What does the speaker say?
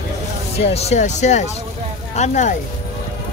শেষ শেষ শেষ, আর নাই।